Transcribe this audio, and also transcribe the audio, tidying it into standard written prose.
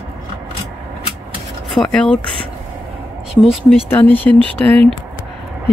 Vor Elks. Ich muss mich da nicht hinstellen.